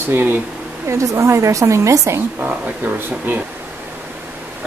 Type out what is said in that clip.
See any? It doesn't look like there's something missing. Like there was something, yeah.